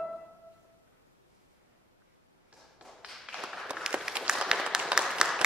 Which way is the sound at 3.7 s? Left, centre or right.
Right.